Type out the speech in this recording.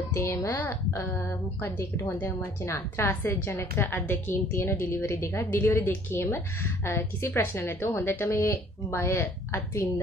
එහෙම මොකක්ද ඒකට හොඳම වචන, ත්‍රාසජනක අත්දැකීම් තියෙන ඩිලිවරි දෙකක්. ඩිලිවරි දෙකේම කිසි ප්‍රශ්න නැතුව හොඳට මේ බය අත්විඳා.